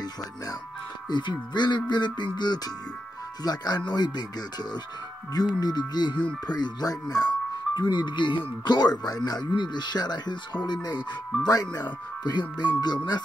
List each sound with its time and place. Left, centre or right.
1.1 s speech: left
5.6 s speech: left